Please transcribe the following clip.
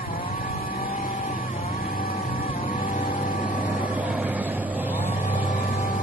(no speech)